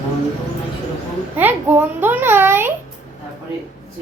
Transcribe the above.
গন্ধও নাই সেরকম। হ্যাঁ, গন্ধ নাই। তারপরে।